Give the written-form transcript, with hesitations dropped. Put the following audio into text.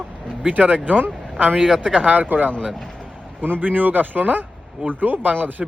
Bitter একজন America থেকে higher করে আনলেন, কোনো বিনিয়োগ আসলো না, উল্টো বাংলাদেশে।